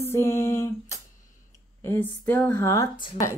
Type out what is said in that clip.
See, it's still hot.